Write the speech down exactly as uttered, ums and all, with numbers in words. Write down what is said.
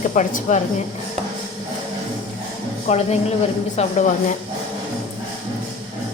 படித்து பாருங்கள், குழந்தைங்களும் விரும்பி சாப்பிடுவாங்க.